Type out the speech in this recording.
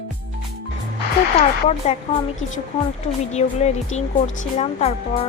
তো তারপর দেখো আমি কিছুক্ষণ একটু ভিডিওগুলো এডিটিং করছিলাম, তারপর।